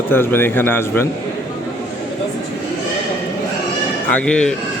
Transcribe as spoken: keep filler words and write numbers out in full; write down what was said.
আসবেন, এখানে আসবেন। আগে।